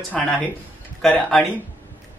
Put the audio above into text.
छान आहे कारण आणि.